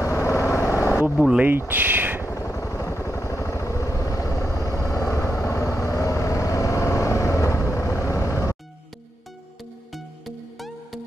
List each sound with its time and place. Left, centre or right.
0.0 s vehicle: left
1.1 s speech: centre
1.7 s a sound: right
2.2 s vehicle: left
9.9 s music: centre